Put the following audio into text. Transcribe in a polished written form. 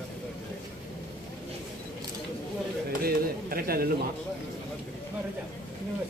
கரெக்டாக நில்லுமா?